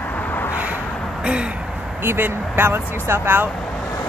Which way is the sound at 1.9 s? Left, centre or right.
Right.